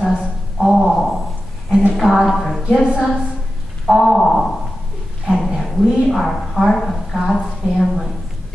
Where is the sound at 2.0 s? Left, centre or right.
Centre.